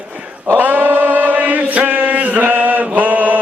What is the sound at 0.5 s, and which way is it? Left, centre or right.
Chant, right.